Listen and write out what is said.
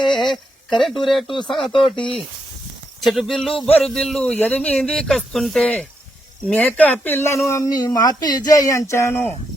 Current rate సగతోటి చెట్టు bill బరు bill ఎదుమీది కస్తుంటే మేక పిల్లను అమ్మి మాపి చేయించాను.